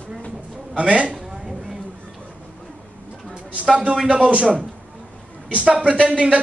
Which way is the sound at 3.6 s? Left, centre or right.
Right.